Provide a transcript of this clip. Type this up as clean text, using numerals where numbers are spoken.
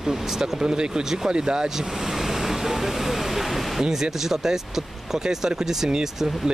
Você está comprando um veículo de qualidade, isento de qualquer histórico de sinistro.